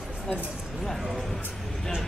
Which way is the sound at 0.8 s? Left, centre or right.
Centre.